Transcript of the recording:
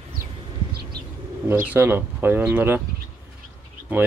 Baksana hayvanlara.